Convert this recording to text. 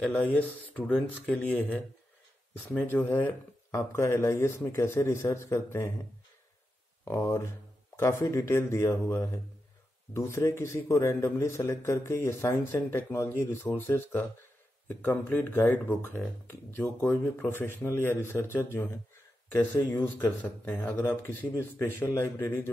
LIS students के लिए है। इसमें जो है आपका LIS में कैसे रिसर्च करते हैं और काफ़ी डिटेल दिया हुआ है। दूसरे किसी को रैंडमली सेलेक्ट करके ये science and technology resources का एक complete guide book है जो कोई भी प्रोफेशनल या रिसर्चर जो है कैसे यूज़ कर सकते हैं। अगर आप किसी भी स्पेशल लाइब्रेरी जो